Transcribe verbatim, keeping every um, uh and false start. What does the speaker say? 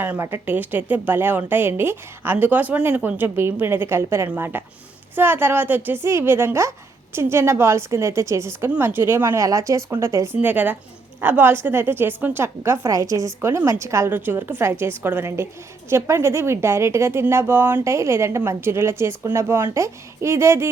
అనమాట. టేస్ట్ అయితే భలే ఉంటాయండి. అందుకోసమని నేను కొంచెం బియ్యం పిండి అయితే కలిపాను అనమాట. సో ఆ తర్వాత వచ్చేసి ఈ విధంగా చిన్న చిన్న బాల్స్ కింద అయితే చేసేసుకొని, మంచూరియా మనం ఎలా చేసుకుంటో తెలిసిందే కదా, ఆ బాల్స్ కింద అయితే చేసుకొని చక్కగా ఫ్రై చేసేసుకొని మంచి కలర్ వచ్చే వరకు ఫ్రై చేసుకోవడమేనండి. చెప్పాను కదా, ఇవి డైరెక్ట్గా తిన్నా బాగుంటాయి, లేదంటే మంచూరియాలో చేసుకున్నా బాగుంటాయి. ఇదే.